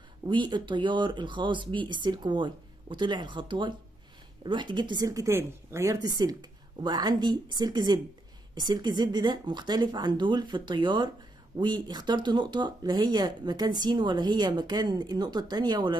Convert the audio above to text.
والتيار الخاص بالسلك Y، وطلع الخط Y. رحت جبت سلك تاني، غيرت السلك وبقى عندي سلك Z. السلك Z ده مختلف عن دول في التيار، واخترت نقطة لا هي مكان س ولا هي مكان النقطة التانية ولا.